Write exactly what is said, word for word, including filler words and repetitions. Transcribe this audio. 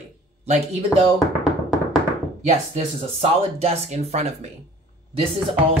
Like, even though, yes, this is a solid desk in front of me, this is all